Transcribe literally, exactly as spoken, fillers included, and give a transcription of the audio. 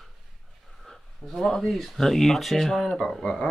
There's a lot of these That you two? Lying about like that.